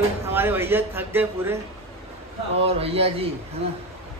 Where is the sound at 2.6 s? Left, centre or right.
Centre.